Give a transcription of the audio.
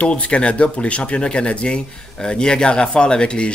Tour du Canada pour les championnats canadiens, Niagara Falls avec les